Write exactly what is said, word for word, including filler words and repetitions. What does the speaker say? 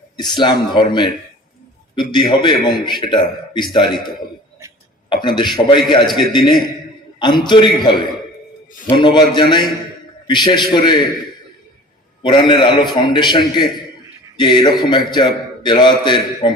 ইসলাম ধর্মের শুদ্ধি হবে এবং সেটা বিস্তারিত হবে। আপনাদের সবাইকে আজকের দিনে আন্তরিকভাবে ধন্যবাদ জানাই, বিশেষ করে কোরআনের আলো ফাউন্ডেশনকে, যে এরকম একটা তেলাওয়াতের।